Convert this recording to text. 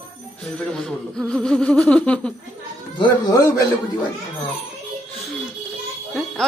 নিজে থেকে বসে পড়লো। ধরে ধরে ফেললে বুঝি ভাই। হ্যাঁ।